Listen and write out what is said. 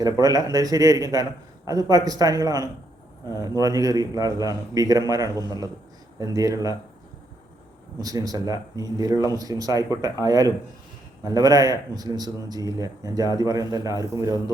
ചിലപ്പോഴല്ല, എന്തായാലും ശരിയായിരിക്കും. കാരണം അത് പാകിസ്ഥാനികളാണ്, നുഴഞ്ഞു കയറിയുള്ള ആളുകളാണ്, ഭീകരന്മാരാണ് കൊന്നുള്ളത്. ഇന്ത്യയിലുള്ള മുസ്ലിംസ് അല്ല. ഇനി ഇന്ത്യയിലുള്ള മുസ്ലിംസ് ആയിക്കോട്ടെ, ആയാലും നല്ലവരായ മുസ്ലിംസ് ഇതൊന്നും ചെയ്യില്ല. ഞാൻ ജാതി പറയുന്നതല്ല, ആർക്കും വിരോധം.